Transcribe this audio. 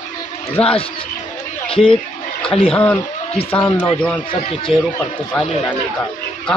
राष्ट्र, खेत खलिहान, किसान, नौजवान सबके चेहरों पर खुशहाली लाने का।